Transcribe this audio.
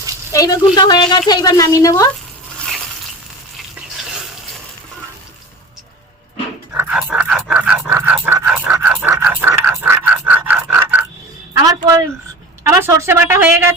এই বেগুনটা হয়ে গেছে, এইবার নামিয়ে নেব। আমার সর্ষে বাটা হয়ে গেছে।